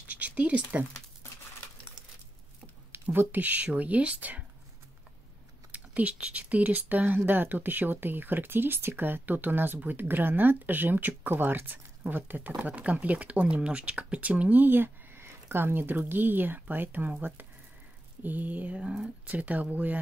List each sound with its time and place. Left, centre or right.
0.1 s a sound: right
2.9 s speech: right
5.7 s speech: right
18.2 s speech: right
18.8 s speech: centre
19.2 s speech: right